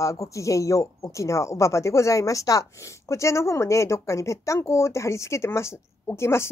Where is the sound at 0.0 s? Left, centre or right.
Left.